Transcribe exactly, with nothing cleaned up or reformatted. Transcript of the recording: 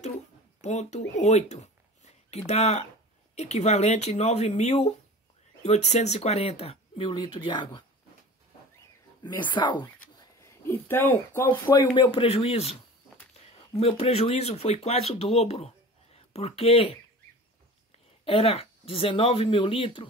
Ponto oito, que dá equivalente a nove mil oitocentos e quarenta mil litros de água mensal. Então, qual foi o meu prejuízo? O meu prejuízo foi quase o dobro, porque era dezenove mil litros.